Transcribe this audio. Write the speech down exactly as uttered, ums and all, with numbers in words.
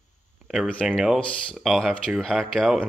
Everything else I'll have to hack out and